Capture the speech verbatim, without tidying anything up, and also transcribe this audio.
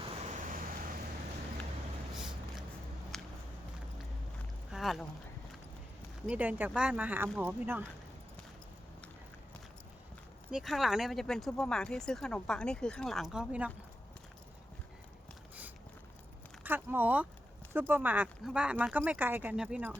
ผ้าลง นี่เดินจากบ้านมาหาหมอพี่น้อง นี่ข้างหลังเนี่ยมันจะเป็นซุปเปอร์มาร์เก็ตที่ซื้อขนมปังนี่คือข้างหลังเขาพี่น้อง ข้างหมอซุปเปอร์มาร์เก็ตบ้านมันก็ไม่ไกลกันนะพี่น้อง